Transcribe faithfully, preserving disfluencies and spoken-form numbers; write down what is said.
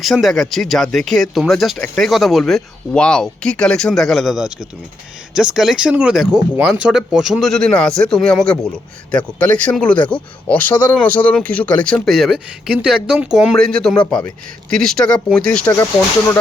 Collection দেখাচ্ছি যা দেখে তোমরা জাস্ট একটাই কথা বলবে, ওয়াও, কি কালেকশন দেখালে দাদা আজকে তুমি। জাস্ট কালেকশনগুলো দেখো, ওয়ান শটে পছন্দ যদি না আসে তুমি আমাকে বলো। দেখো কালেকশনগুলো দেখো, অসাধারণ অসাধারণ কিছু কালেকশন পেয়ে যাবে, কিন্তু একদম কম রেঞ্জে তোমরা পাবে। তিরিশ টাকা, পঁয়ত্রিশ টাকা, পঞ্চান্ন টাকা।